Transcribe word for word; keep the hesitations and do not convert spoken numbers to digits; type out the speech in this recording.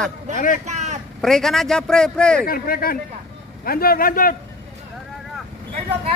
Tarik. Prekan aja, pre, pre. Prekan, prekan. Lanjut, lanjut.